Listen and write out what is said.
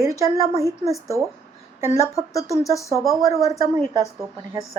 बाहेरच्यांना माहीत नसतो, त्यांना फक्त तुमचा स्वभाव वरवरचा माहीत असतो, पण ह्या.